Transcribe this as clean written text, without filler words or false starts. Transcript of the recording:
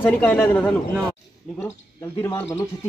نہیں کائے نہ دینا سانوں۔ نا۔ نہیں کرو، جلدی رومال بنھو چھیتی۔